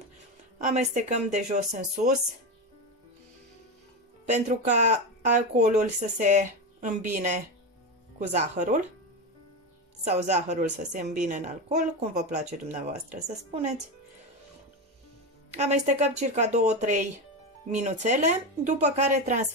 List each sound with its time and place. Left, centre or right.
0.6 s a woman's voice: right
4.3 s a woman's voice: right
10.0 s a woman's voice: right
15.5 s a woman's voice: right